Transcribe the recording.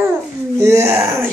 Yeah.